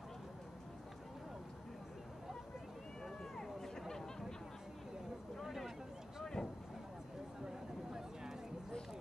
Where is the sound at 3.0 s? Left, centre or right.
Centre.